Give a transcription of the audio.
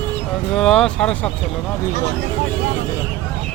এক জোড়া 7.5 ছিল না, দুই জোড়া।